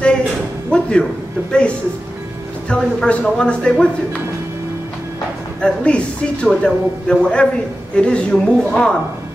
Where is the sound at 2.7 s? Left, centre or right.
Centre.